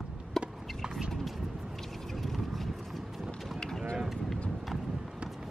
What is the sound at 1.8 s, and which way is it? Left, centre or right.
Mechanisms, centre.